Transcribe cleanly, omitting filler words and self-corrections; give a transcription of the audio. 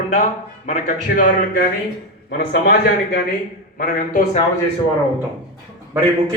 మన కక్షిదారులకు కానీ మన సమాజానికి కానీ మనం ఎంతో సేవ చేసేవారు అవుతాం. మరి ముఖ్య.